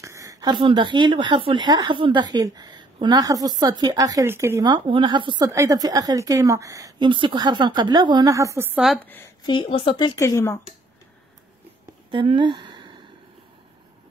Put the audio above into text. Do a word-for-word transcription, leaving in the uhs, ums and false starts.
حرف دخيل، وحرف الحاء حرف دخيل. هنا حرف الصاد في آخر الكلمة، وهنا حرف الصاد أيضا في آخر الكلمة يمسك حرفا قبله، وهنا حرف الصاد في وسط الكلمة. إذن.